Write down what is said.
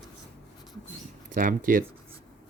37